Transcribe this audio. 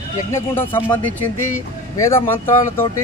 యజ్ఞగుండం సంబంధించింది వేద మంత్రాలతోటి.